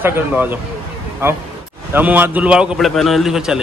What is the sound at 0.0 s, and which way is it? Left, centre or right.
Speech, centre.